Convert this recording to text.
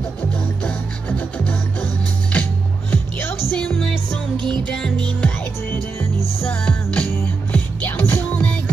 욕심을 숨기라니 말들은 이상해. 겸손해.